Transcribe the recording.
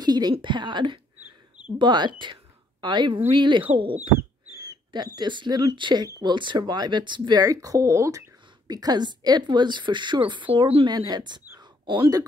Heating pad, but I really hope that this little chick will survive. It's very cold because it was for sure 4 minutes on the